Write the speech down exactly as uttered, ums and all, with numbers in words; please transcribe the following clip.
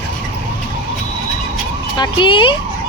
কাকি।